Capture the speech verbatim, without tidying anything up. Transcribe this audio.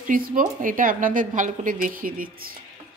পিসবো, এটা আপনাদের ভালো করে দেখিয়ে দিচ্ছি।